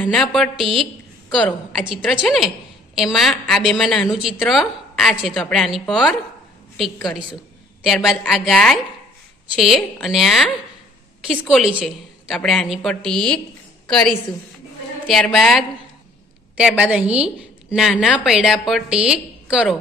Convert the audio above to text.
નાના પર ટીક કરો. આ ચિત્ર છે ને, એમાં આ બેમાં નાનું ચિત્ર આ છે, તો આપણે આની પર ટીક કરીશું. ત્યારબાદ આ ગાય છે અને આ ખિસકોલી છે, તો આપણે આની પર ટીક કરીશું. ત્યારબાદ અહીં નાના પૈડા પર ટીક કરો.